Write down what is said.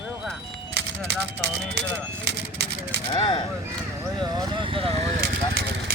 হ্যাঁ।